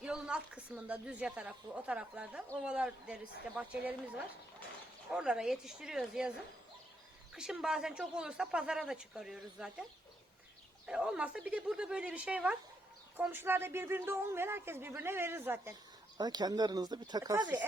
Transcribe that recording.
Yolun alt kısmında Düzce tarafı, o taraflarda ovalar deriz, işte bahçelerimiz var. Oralara yetiştiriyoruz yazın. Kışın bazen çok olursa pazara da çıkarıyoruz zaten. Olmazsa bir de burada böyle bir şey var. Komşular da birbirinde olmayan herkes birbirine verir zaten. Ha, kendi aranızda bir takas Tabii.